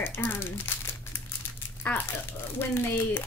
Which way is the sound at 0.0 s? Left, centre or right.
Left.